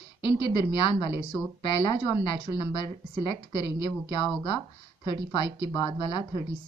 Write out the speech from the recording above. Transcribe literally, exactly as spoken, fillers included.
इनके दरमियान वाले। सो, पहला जो हम natural number select करेंगे वो क्या होगा? थर्टी फाइव के बाद वाला थर्टी।